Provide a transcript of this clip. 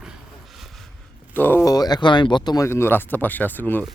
তো এখন আমি বর্তমানে কিন্তু রাস্তার পাশে আছি, কোনো।